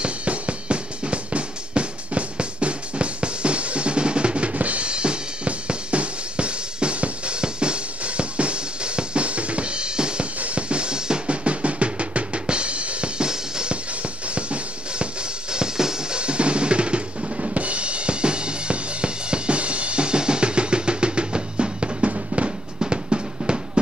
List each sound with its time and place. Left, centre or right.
0.0 s music: right
10.4 s drum: right
13.2 s music: centre
14.3 s music: right
15.5 s drum: centre
16.2 s drum kit: right
22.8 s drum: right